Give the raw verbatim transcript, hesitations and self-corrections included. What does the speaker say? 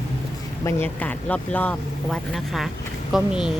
บรรยากาศรอบๆวัดนะคะ ก็มี